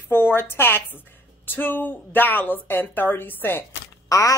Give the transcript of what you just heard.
Before taxes, $2.30. I